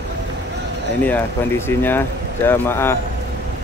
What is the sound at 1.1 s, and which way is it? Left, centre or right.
Speech, centre.